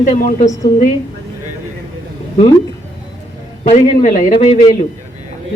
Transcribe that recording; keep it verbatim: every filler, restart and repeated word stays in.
ఎంత అమౌంట్ వస్తుంది? ఉమ్? పదిహేను వేల, ఇరవై వేలు.